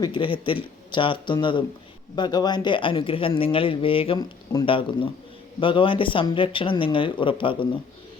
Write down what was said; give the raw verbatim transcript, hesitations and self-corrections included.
വിഗ്രഹത്തിൽ ചാർത്തുന്നതും ഭഗവാന്റെ അനുഗ്രഹം നിങ്ങളിൽ വേഗം ഉണ്ടാകുന്നു. ഭഗവാന്റെ സംരക്ഷണം നിങ്ങളിൽ ഉറപ്പാകുന്നു.